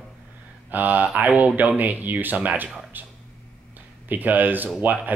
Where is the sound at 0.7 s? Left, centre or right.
Right.